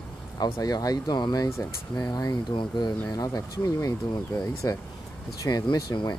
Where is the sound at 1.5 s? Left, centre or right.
Left.